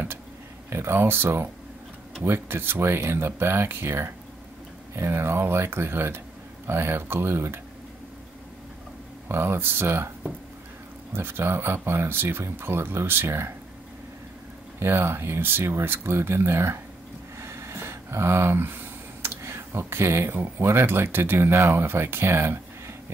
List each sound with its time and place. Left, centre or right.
0.7 s speech: right
9.3 s speech: right
11.1 s speech: right
14.8 s speech: right
17.4 s a sound: right
20.7 s speech: right